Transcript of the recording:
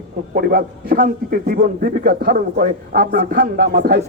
পরিবার শান্তিতে জীবন জীবিকা ধারণ করে। আপনার ঠান্ডা মাথায়।